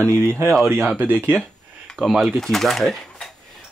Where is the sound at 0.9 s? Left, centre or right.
Right.